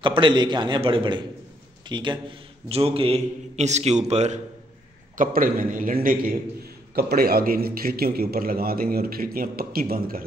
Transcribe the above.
कपड़े लेके आने हैं बड़े बड़े, ठीक है, जो कि इसके ऊपर कपड़े मैंने लंडे के कपड़े आगे इन खिड़कियों के ऊपर लगा देंगे और खिड़कियां पक्की बंद कर।